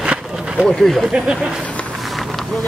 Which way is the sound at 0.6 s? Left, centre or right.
Centre.